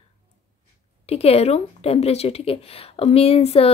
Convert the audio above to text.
ठीक है, room temperature, ठीक है, मीन्स।